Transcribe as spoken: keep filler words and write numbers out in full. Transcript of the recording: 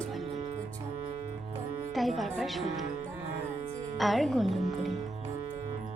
তাই বারবার শুনি আর গুনগুন করি।